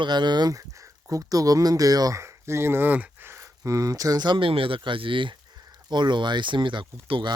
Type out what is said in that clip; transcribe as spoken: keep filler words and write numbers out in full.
가는 국도가 없는데요. 여기는 음, 천삼백 미터까지 올라와 있습니다. 국도가.